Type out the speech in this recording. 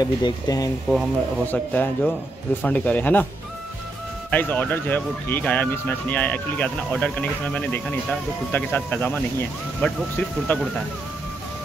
अभी देखते हैं इनको हम, हो सकता है जो रिफ़ंड करें, है ना। गाइस ऑर्डर जो है वो ठीक आया, मिस मैच नहीं आया। एक्चुअली क्या था ना, ऑर्डर करने के समय मैंने देखा नहीं था तो कुर्ता के साथ पजामा नहीं है, बट वो सिर्फ कुर्ता कुर्ता है।